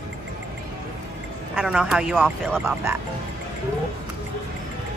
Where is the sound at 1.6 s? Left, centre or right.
Centre.